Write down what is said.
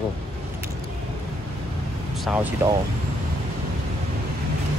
សោ GTO។